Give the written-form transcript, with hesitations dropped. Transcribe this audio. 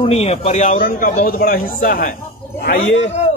है, पर्यावरण का बहुत बड़ा हिस्सा है। आइए।